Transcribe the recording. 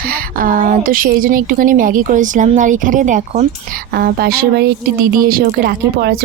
তো সেই জন্য একটুখানি ম্যাগি করেছিলাম। আর এখানে দেখো পাশের বাড়ি একটি দিদি এসে ওকে রাখি পরাচ্ছিল।